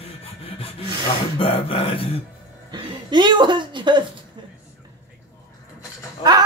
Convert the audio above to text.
I'm Batman. He was just.